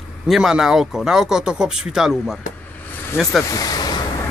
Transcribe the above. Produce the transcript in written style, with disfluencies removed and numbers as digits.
Nie ma na oko. Na oko to chłop w szpitalu umarł. Niestety.